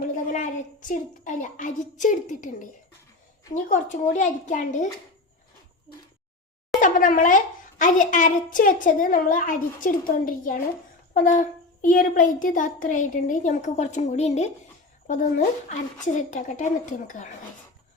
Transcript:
നമ്മളിതങ്ങനെ അരിച്ചെടുത്തിട്ടുണ്ട്. ഇനി കുറച്ചും കൂടി അരിക്കാണ്ട്. അപ്പം നമ്മൾ അരച്ച് വെച്ചത് നമ്മൾ അരിച്ചെടുത്തോണ്ടിരിക്കുകയാണ്. അപ്പോൾ അതാ ഈ ഒരു പ്ലേറ്റ് ഇത് അത്രയായിട്ടുണ്ട്. നമുക്ക് കുറച്ചും കൂടി ഉണ്ട്. അപ്പോൾ അതൊന്ന് അരച്ച് സെറ്റാക്കട്ടെ, എന്നിട്ട് നമുക്ക് കാണാം.